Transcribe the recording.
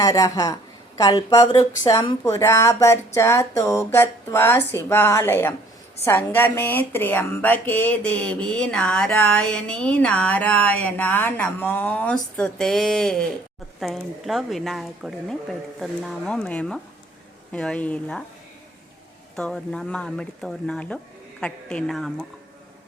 నరః. కల్పవృక్షం పురాభర్చ తో గత్వా శివాలయం సంగమే త్ర్యంబకే దేవి నారాయణీ నారాయణ నమోస్తుతే. కొత్త ఇంట్లో వినాయకుడిని పెడుతున్నాము మేము. ఇలా తోరణం, మామిడి తోరణాలు కట్టినాము.